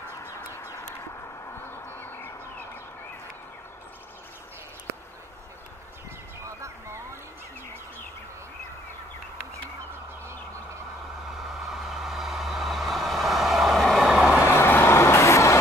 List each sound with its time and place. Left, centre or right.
1.9 s music: left
11.7 s vehicle: centre
14.0 s vehicle: centre
14.5 s vehicle: left